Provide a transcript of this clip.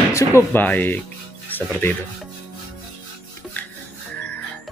cukup baik. Seperti itu.